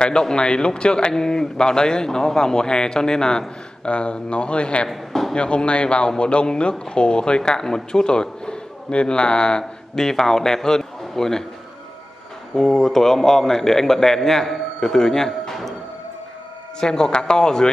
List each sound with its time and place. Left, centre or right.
0.0 s a man's voice: centre
4.8 s speech: centre
5.3 s a man's voice: left
9.9 s a man's voice: centre
12.5 s a man's voice: centre
16.8 s a man's voice: centre